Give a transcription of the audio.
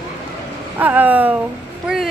Uh-oh. Where did